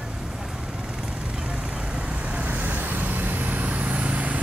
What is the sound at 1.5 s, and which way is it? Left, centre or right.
Vehicle, right.